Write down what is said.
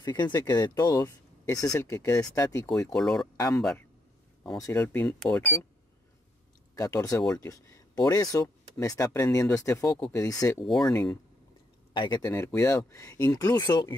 Fíjense que de todos, ese es el que queda estático y color ámbar. Vamos a ir al pin 8, 14 voltios. Por eso me está prendiendo este foco que dice warning. Hay que tener cuidado. Incluso